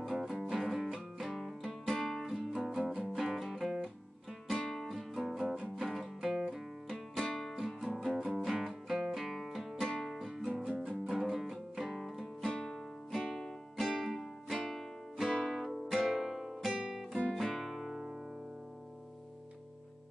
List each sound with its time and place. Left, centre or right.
0.0 s music: centre
5.1 s music: centre
9.3 s music: centre
10.1 s music: centre
15.2 s music: centre
15.5 s music: centre